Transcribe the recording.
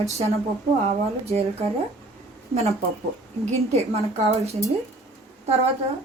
శనగపప్పు, ఆవాలు, జీలకర్ర, మినప్పప్పు, గింతే మనకు కావాల్సింది. తర్వాత.